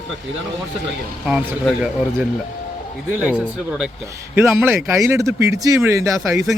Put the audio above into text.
ഇതാണ് monster truck. Monster truck original. ഇത് licensed product ആണ്. ഇത് നമ്മളെ കയ്യിലെടുത്ത് പിടിച്ച് കഴിയുമ്പോഴേ ഇതിന്റെ ആ സൈസും.